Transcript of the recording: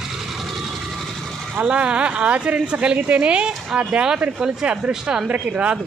అలా ఆచరించగలిగితేనే ఆ దేవతని కొలిచే అదృష్టం అందరికీ రాదు.